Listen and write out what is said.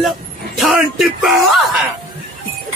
Thantipa.